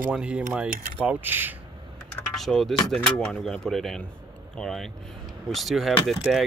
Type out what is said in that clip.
One here in my pouch. So this is the new one we're gonna put it in. All right, we still have the tag.